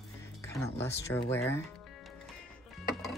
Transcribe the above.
Kind of Lustreware.